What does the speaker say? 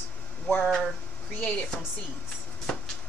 Were created from seeds.